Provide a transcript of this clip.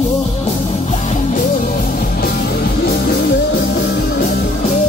(no speech)